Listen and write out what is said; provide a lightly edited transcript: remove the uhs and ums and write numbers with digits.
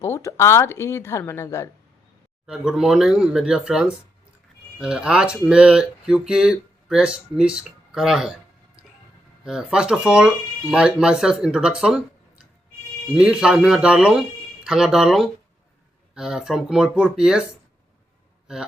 Report, RA Dharmanagar. Good morning, media friends. आज मैं क्योंकि press meet करा है। First of all, my self introduction. Me Hlanghminga Darlong, Thanga Darlong, from Kamalpur PS.